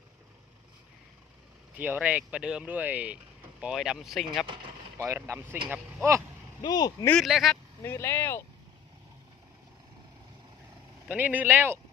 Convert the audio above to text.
เที่ยวแรกประเดิมด้วยปอยดำซิ่งครับ ปอยรถดำซิ่งครับ โอ้ดูหนืดแล้วครับหนืดแล้ว ตอนนี้หนืดแล้ว